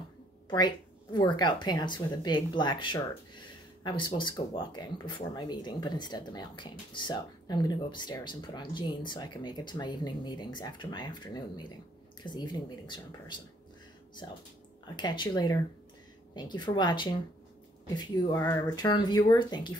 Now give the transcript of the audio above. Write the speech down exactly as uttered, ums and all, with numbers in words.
Bright workout pants with a big black shirt. I was supposed to go walking before my meeting, but instead the mail came. So I'm gonna go upstairs and put on jeans so I can make it to my evening meetings after my afternoon meeting, 'cause the evening meetings are in person. So I'll catch you later. Thank you for watching. If you are a return viewer, thank you.